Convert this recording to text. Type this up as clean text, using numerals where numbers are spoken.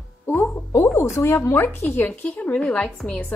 Ooh, so we have more Kihyun. Kihyun really likes me. So